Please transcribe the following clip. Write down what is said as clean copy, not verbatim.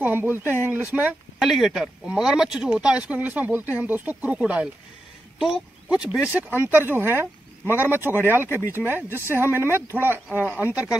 हम बोलते हैं इंग्लिश में एलिगेटर, और मगरमच्छ जो होता है इसको इंग्लिश में बोलते हैं हम दोस्तों क्रोकोडाइल। तो कुछ बेसिक अंतर जो है मगरमच्छ और घड़ियाल के बीच में, जिससे हम इनमें थोड़ा अंतर कर।